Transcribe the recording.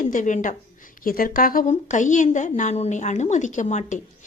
வேண்டாம். எதற்காகவும் கையேந்த நான் உன்னை அனுமதிக்க மாட்டேன்.